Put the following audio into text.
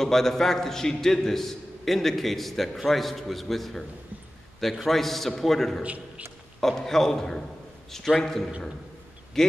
By the fact that she did this indicates that Christ was with her, that Christ supported her, upheld her, strengthened her, gave